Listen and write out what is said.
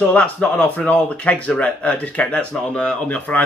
So that's not an offer, and all the kegs are discount. That's not on the offer either.